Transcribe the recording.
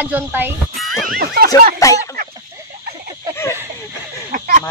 John Tay. Jontay.